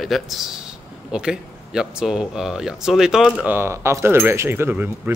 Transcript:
Like that. Okay. Yep. So yeah. So later on, after the reaction, you're going to